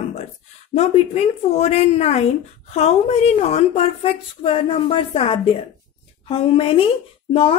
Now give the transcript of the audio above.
Numbers. Now between 4 and 9, how many non-perfect square numbers are there? How many